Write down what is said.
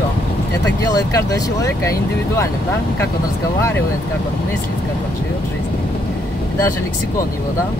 Это делает каждого человека индивидуальным, да? Как он разговаривает, как он мыслит, как он живет жизнью. И даже лексикон его, да?